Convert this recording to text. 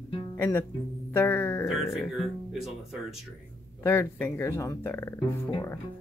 And the third. Third finger is on the third string. Third finger's on third, fourth.